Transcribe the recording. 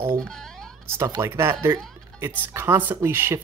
All stuff like that. It's constantly shifting.